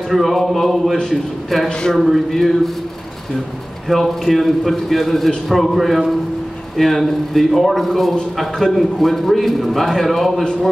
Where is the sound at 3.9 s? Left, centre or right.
Centre.